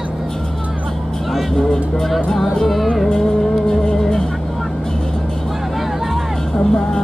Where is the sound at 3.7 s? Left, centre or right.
Centre.